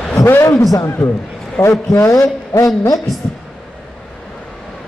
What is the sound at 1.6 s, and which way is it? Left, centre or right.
A man's voice, left.